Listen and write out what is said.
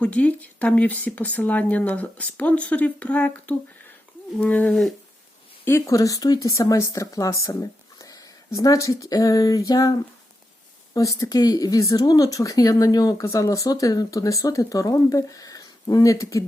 Ходіть, там є всі посилання на спонсорів проекту і користуйтеся майстер-класами. Значить, я ось такий візеруночок, я на нього казала соти, то не соти, то ромби. Вони такі.